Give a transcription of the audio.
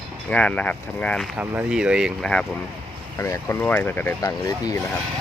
งานนะครับทำงานทำหน้าที่ตัวเองนะครับ ผมแผนกคอนวอยเพิ่นก็ได้ตั้งเวทีนะครับ